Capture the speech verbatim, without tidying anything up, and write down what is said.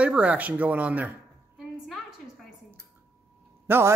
Flavor action going on there. And it's not too spicy. No, I.